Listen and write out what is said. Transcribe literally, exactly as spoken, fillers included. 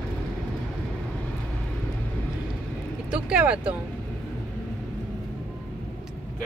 ¿Y tú qué, vato?